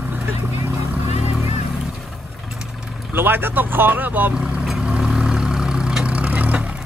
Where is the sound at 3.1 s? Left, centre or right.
Right.